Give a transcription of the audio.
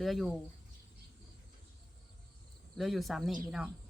เหลืออยู่ส่ำนี้พี่น้อง